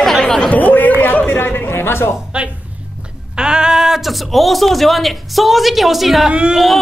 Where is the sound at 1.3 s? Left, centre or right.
Left.